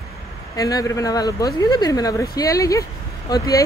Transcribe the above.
Ενώ έπρεπε να βάλω μπότες, γιατί δεν περίμενα βροχή, έλεγε ότι